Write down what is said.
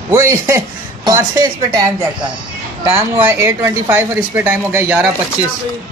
वो पास इस पे टाइम चेक कर, टाइम हुआ है 8:25 और इस पे टाइम हो गया 11:25।